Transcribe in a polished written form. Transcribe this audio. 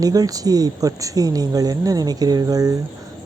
நிகழ்ச்சியைப் பற்றி நீங்கள் என்ன நினைக்கிறீர்கள்?